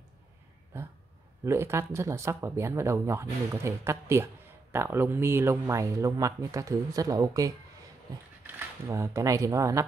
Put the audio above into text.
Đó. Lưỡi cắt rất là sắc và bén và đầu nhỏ nhưng mình có thể cắt tỉa, tạo lông mi, lông mày, lông mặt như các thứ rất là ok. Và cái này thì nó là nắp.